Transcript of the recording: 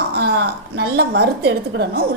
நல்லா வறுத்து எடுத்துக்கிடணும்.